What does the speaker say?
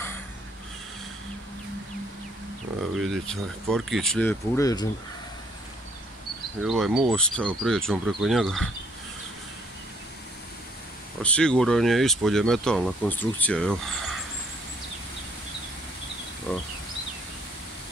Evo vidite, ovaj parkić lijepo uređen. I ovaj most, evo prijećemo preko njega. A siguran je, ispod je metalna konstrukcija, jel?